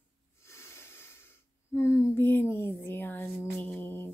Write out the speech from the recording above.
Being easy on me.